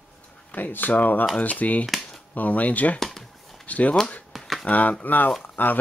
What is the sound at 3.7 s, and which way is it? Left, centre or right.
Speech, left.